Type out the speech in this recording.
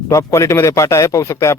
Top क्वालिटीमध्ये पाटा आहे, पाहू शकता.